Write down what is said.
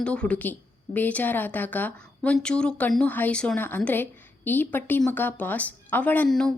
ಹುಡುಗಿ. ಬೇಜಾರಾದಾಗ ಒಂಚೂರು ಕಣ್ಣು ಹಾಯಿಸೋಣ ಅಂದರೆ ಈ ಪಟ್ಟಿಮಗ ಬಾಸ್ ಅವಳನ್ನು.